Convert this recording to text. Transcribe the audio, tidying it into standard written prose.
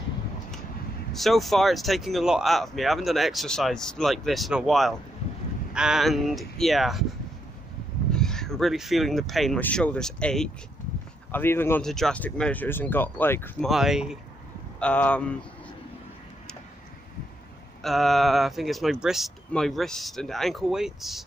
So far, it's taking a lot out of me. I haven't done exercise like this in a while. And yeah, I'm really feeling the pain. My shoulders ache. I've even gone to drastic measures and got like my, I think it's my wrist and ankle weights.